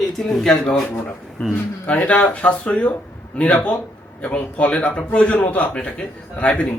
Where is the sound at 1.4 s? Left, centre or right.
Left.